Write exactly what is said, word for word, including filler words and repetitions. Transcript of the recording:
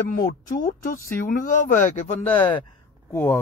Một chút chút xíu nữa về cái vấn đề của.